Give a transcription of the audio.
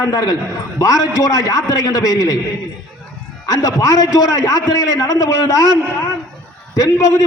இருந்தார்கள் பாரத் ஜோடோ யாத்திரை என்ற பெயரிலே. அந்த பாரத் ஜோடோ யாத்திரைகளை நடந்த பொழுதுதான் தென்பகுதி